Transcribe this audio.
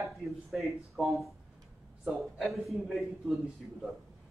Active states, conf, so everything related to the distributor.